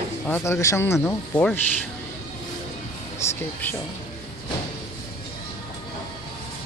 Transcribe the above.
Para talaga siyang ano, Porsche. Escape siya, oh.